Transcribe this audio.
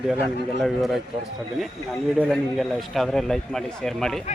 Video ಎಲ್ಲ ನಿಮಗೆಲ್ಲ ವಿವರವಾಗಿ ತೋರಿಸ್ತಾ ಇದ್ದೀನಿ. ನನ್ನ ವಿಡಿಯೋ ಎಲ್ಲ ನಿಮಗೆಲ್ಲ ಇಷ್ಟ ಆದರೆ ಲೈಕ್ ಮಾಡಿ, ಶೇರ್ ಮಾಡಿ.